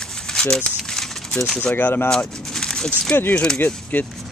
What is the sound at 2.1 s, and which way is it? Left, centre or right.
Speech, centre.